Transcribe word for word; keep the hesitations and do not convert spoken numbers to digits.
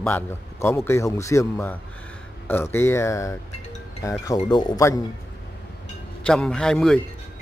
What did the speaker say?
Bàn rồi. Có một cây hồng xiêm mà ở cái à, khẩu độ vanh một trăm hai mươi.